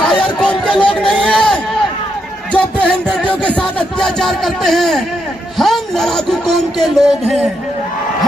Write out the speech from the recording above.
कायर कौम के लोग नहीं है जो बहन बेटियों के साथ अत्याचार करते हैं। हम लड़ाकू कौम के लोग हैं।